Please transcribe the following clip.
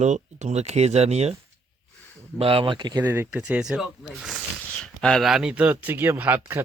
তোমরা খেয়ে জানিও, বা আমাকে খেতে দেখতে চেয়েছে। আর রানী তো হচ্ছে গিয়ে ভাত খাচ্ছে।